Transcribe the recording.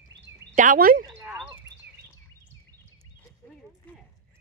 That one? Yeah.